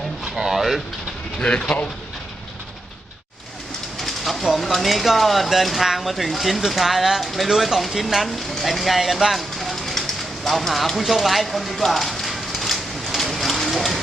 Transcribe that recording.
ขายโอเคครับ ครับผมตอนนี้ก็เดินทางมาถึงชิ้นสุดท้ายแล้ว ไม่รู้ว่าสองชิ้นนั้นเป็นไงกันบ้าง เราหาผู้โชคร้ายคนดีกว่า